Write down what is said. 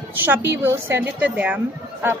Shopee will send it to them.